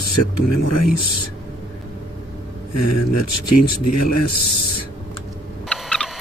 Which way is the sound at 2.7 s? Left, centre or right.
Left.